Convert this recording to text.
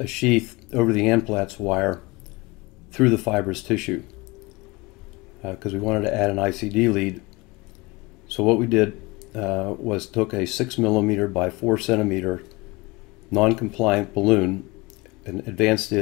A sheath over the Amplatz wire through the fibrous tissue because we wanted to add an ICD lead. So what we did was took a 6 millimeter by 4 centimeter non-compliant balloon and advanced it.